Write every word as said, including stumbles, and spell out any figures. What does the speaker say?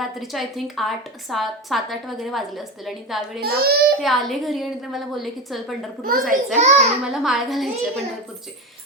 रात्रीच्या I think आठ सात सात आठ वगैरे वाजले असतील आणि त्यावेळेला ते आले घरी आणि ते मला बोलले की चल, पंढरपूरला जायचं आहे आणि मला माळ घालायची आहे पंढरपूरची.